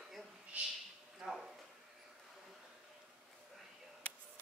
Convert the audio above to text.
Shh, no.